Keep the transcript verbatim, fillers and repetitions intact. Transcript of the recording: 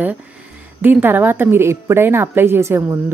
దీని తర్వాత మీరు ఎప్పుడైనా అప్లై చేసే ముందు.